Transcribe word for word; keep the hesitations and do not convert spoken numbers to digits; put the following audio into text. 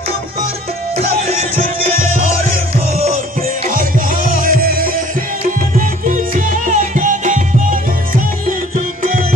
पर सर झुके और मौत आ जाए।